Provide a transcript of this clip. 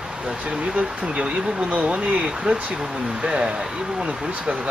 자, 지금 이 같은 경우 이 부분은 원이 클러치 부분인데 이 부분은 구리스가.